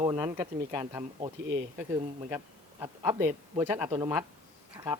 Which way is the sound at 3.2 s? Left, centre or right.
Right.